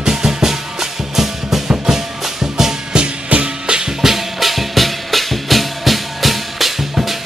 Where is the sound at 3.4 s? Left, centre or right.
Right.